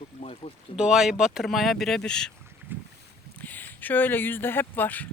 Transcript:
Mayhoş bir tadı var Doğayı ya. batırmaya birebir. Şöyle yüzde hep var.